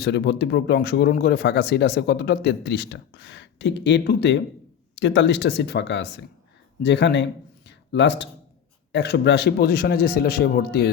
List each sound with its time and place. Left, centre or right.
0.0 s speech: left
7.7 s a sound: left
8.9 s a man's voice: left